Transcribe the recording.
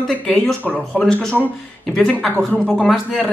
Que ellos, con los jóvenes que son, empiecen a coger un poco más de